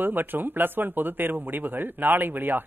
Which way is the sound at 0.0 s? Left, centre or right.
Right.